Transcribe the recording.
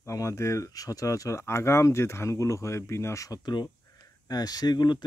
আমাদের সচরাচর আগাম যে ধানগুলো হয় বিনা 17, সেগুলোতে।